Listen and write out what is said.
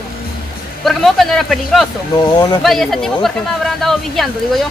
Porque me dijo que no era peligroso. No, no es peligroso. Vaya, ese tipo, ¿por qué me habrá andado vigiando? Digo yo.